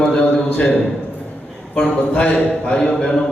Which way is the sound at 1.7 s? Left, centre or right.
Left.